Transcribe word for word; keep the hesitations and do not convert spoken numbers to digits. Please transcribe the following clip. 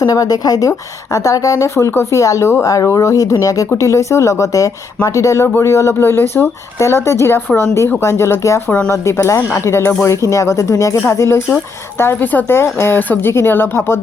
এবাৰ দেখাই দিওঁ। তাৰ কাৰণে ফুলকবি, আলু আৰু উৰহি ধুনীয়াকৈ কুটি লৈছোঁ, লগতে মাটি দাইলৰ বড়ি অলপ লৈ লৈছোঁ। তেলতে জিৰা ফোৰণ দি, শুকান জলকীয়া ফোৰণত দি পেলাই মাটি দাইলৰ বড়িখিনি আগতে ধুনীয়াকৈ ভাজি লৈছোঁ। তাৰপিছতে চব্জিখিনি অলপ ভাপত।